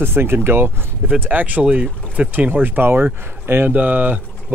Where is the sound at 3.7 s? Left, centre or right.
Right.